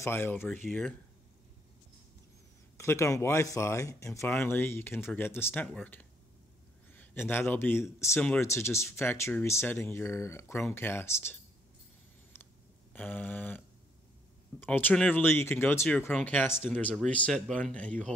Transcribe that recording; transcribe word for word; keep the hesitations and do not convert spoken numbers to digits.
Wi-Fi over here. Click on Wi-Fi, and finally you can forget this network. And that'll be similar to just factory resetting your Chromecast. Uh, alternatively, you can go to your Chromecast and there's a reset button, and you hold